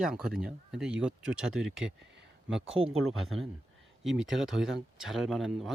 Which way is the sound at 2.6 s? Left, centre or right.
Right.